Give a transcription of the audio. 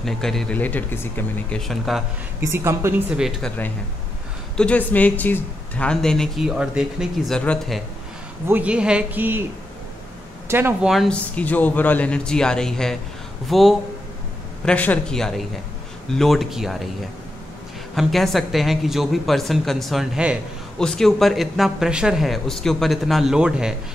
अपने career related किसी communication का, किसी कंपनी से वेट कर रहे हैं, तो जो इसमें एक चीज़ ध्यान देने की और देखने की ज़रूरत है वो ये है कि 10 ऑफ वॉन्ड्स की जो ओवरऑल एनर्जी आ रही है वो प्रेशर की आ रही है, लोड की आ रही है। हम कह सकते हैं कि जो भी पर्सन कंसर्न्ड है उसके ऊपर इतना प्रेशर है, उसके ऊपर इतना लोड है।